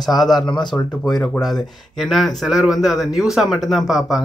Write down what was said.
சாதாரணமாக சொல்லிட்டு போயிடக்கூடாது. ஏன்னா சிலர் வந்து அதை நியூஸாக மட்டும்தான் பார்ப்பாங்க.